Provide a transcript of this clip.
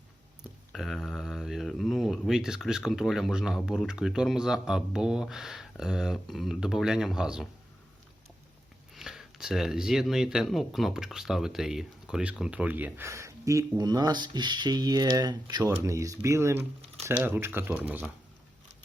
Ну, вийти з круїз-контроля можна або ручкою тормоза, або додаванням газу. Це з'єднуєте, ну, кнопочку ставите, і круїз-контроль є. І у нас іще є чорний з білим, це ручка тормоза.